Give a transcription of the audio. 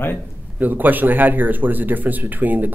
Right? The question I had here is, what is the difference between the